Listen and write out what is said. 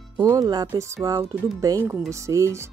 Olá pessoal, tudo bem com vocês?